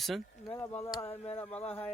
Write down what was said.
Merhabalar, merhabalar.